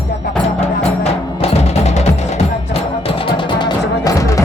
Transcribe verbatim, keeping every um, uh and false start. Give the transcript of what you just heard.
टप्प्यामध्ये आलेला आहे. श्रीनाथ छत्रपती शिवाजी महाराज, शिवाजी.